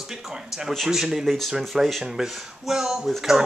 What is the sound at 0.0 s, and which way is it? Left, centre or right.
Speech, centre.